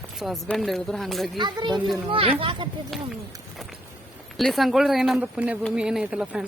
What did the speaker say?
So husband ಹೇಳಿದ್ರು, ಹಂಗಾಗಿ ಬಂದ್ವಿ ನೋಡ್ರಿ. ಇಲ್ಲಿ ಸಂಗೊಳ್ಳಿ ರಾಯಣ್ಣಂದು ಪುಣ್ಯಭೂಮಿ ಏನೈತಲ್ಲ ಫ್ರೆಂಡ್ಸ್.